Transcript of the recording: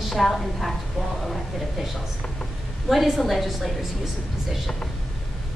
Shall impact all elected officials. What is a legislator's use of position?